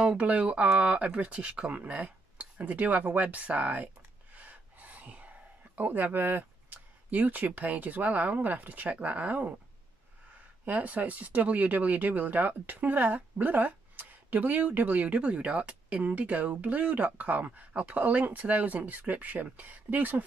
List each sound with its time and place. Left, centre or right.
0.0 s speech: right
10.6 s speech: right